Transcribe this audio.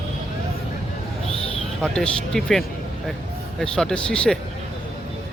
শটে স্টিফেন, শটে সিসে।